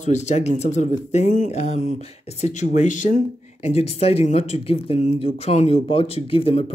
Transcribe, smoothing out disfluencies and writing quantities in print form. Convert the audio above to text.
Was juggling some sort of a thing, a situation, and you're deciding not to give them your crown. You're about to give them a